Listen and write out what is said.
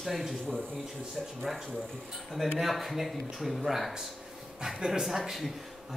Stages working, each of the sets of racks working, and they're now connecting between the racks. And there is actually, I